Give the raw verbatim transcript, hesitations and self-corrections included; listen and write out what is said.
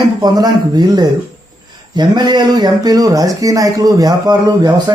పొందడానికి వీల్లేదు. ఎమ్మెల్యేలు, ఎంపీలు, రాజకీయ నాయకులు, వ్యాపారులు, వ్యవసాయ.